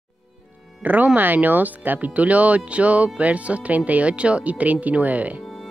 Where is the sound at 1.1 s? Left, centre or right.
Right.